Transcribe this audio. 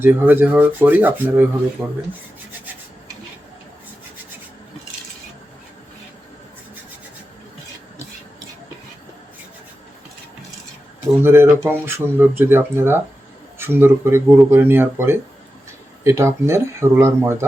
যেভাবে যেভাবে করি আপনারা ওইভাবে করবেন। তো বন্ধুরা, এরকম সুন্দর যদি আপনারা সুন্দর করে গুঁড়ো করে নেওয়ার পরে এটা আপনার রোলার ময়দা।